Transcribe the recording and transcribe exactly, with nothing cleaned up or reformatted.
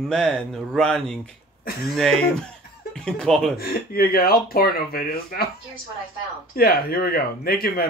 Man running name in Poland. You gonna get all porno videos now. Here's what I found. Yeah, here we go. Naked man.